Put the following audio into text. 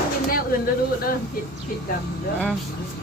กินแนวอื่นเด้อลูกเด้อผิดกรรมเด้อ อืม